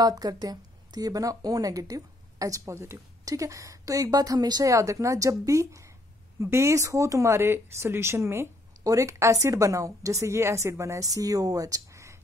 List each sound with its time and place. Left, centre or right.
0.0 s speech: right